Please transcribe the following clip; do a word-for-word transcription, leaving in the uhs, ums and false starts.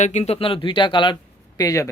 কিন্তু আপনারা দুইটা কালার পেয়ে যাবেন।